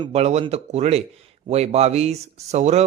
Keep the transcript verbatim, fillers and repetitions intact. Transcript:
बळवंत कुरळे वय बावीस, सौरभ.